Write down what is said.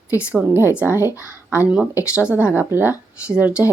Fix करून घ्यायचा आहे आणि मग एक्स्ट्राचा धागा आपल्याला शिजरच्या.